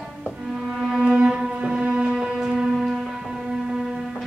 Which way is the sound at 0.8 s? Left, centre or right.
Centre.